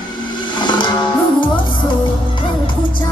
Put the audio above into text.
누구 없어.